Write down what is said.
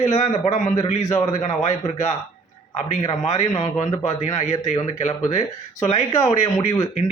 தான் இந்த படம் வந்து ரிலீஸ் ஆகிறதுக்கான வாய்ப்பு இருக்கா அப்படிங்கிற மாதிரியும் நமக்கு வந்து பார்த்தீங்கன்னா ஐயத்தை வந்து கிளப்புது. ஸோ லைக்காவுடைய முடிவு.